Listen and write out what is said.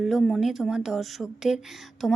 মনে তোমার দর্শকদের তোমার।